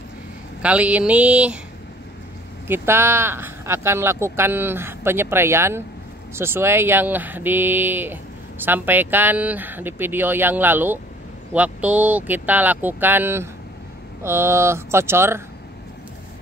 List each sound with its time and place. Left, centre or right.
0.6 s speech: centre
2.7 s speech: centre